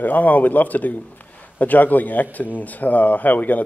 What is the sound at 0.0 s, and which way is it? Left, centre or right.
Speech, left.